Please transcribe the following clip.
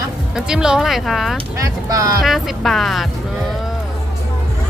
น้ำจิ้มโลเท่าไหร่คะ 50 บาท 50 บาทเออ